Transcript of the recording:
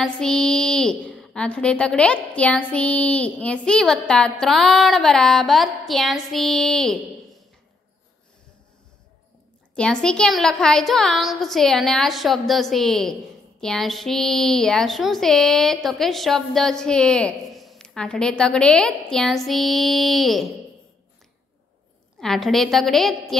83. આઠડે તગડે 83. 80 વત્તા 3 બરાબર 83. 83 કેમ લખાય? જો આ અંક છે અને આ શબ્દ છે 83. આ શું છે? તો કે શબ્દ છે. આઠડે તગડે 83. આઠડે તગડે.